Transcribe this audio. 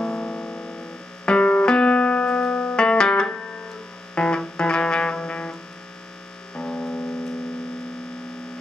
(no speech)